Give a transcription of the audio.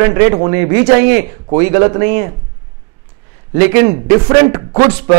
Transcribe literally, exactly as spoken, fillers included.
Rate होने भी चाहिए, कोई गलत नहीं है, लेकिन डिफरेंट गुड्स पर।